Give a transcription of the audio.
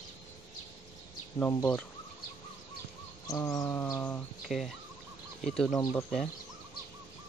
Nombor. Okey, itu nombor dia.